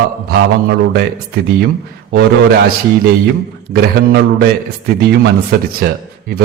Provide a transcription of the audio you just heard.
ഭാവങ്ങളുടെ സ്ഥിതിയും ഓരോ രാശിയിലെയും ഗ്രഹങ്ങളുടെ സ്ഥിതിയുമനുസരിച്ച്.